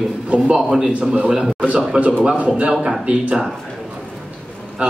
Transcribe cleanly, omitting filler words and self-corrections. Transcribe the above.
ผมบอกคนอื่นเสมอเวลาผมประสบกับว่าผมได้โอกาสดีจาก